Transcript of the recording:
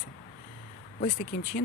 Ось таким чином.